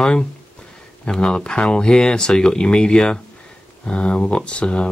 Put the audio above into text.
Home. We have another panel here, so you've got your media. We've got